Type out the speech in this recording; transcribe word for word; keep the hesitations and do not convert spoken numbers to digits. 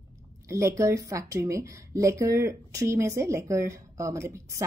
लेकर फैक्ट्री में, लेकर ट्री में से, लेकर मतलब।